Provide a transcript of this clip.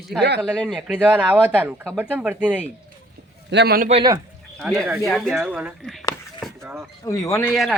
Cycle લઈને નીકળી જવાના આવા તાનું ખબર ચમ પડતી નહીં. લે મને પહેલો બે. બે. યુવાને યાર.